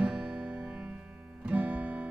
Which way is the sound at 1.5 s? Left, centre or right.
Right.